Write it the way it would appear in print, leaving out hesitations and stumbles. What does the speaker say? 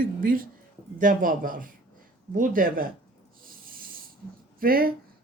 Bir deve var. Bu deve ve.